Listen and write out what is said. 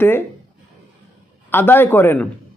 আদায় করেন।